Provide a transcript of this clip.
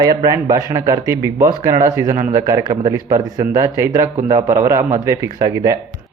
Fire brand ಭಾಷಣಕಾರ್ತಿ big boss Kannada season 11 ಕಾರ್ಯಕ್ರಮದಲ್ಲಿ ಸ್ಪರ್ಧಿಸಿದ ಚೈತ್ರಾ ಕುಂದಾಪುರ ಅವರ ಮದುವೆ ಫಿಕ್ಸ್ ಆಗಿದೆ.